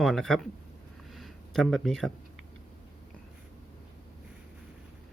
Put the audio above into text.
อ่อนนะครับ ทำแบบนี้ครับ